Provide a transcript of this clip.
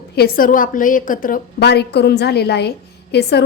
हे सर्व आपलं एकत्र बारीक करून झालेलं आहे. हे सर्व.